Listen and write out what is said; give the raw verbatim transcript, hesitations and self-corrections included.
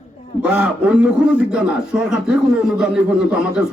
বা অন্য কোনো দিক না, সরকার থেকে কোনো অনুদান এই পর্যন্ত আমাদের।